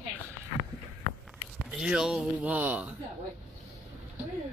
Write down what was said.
یا بابا.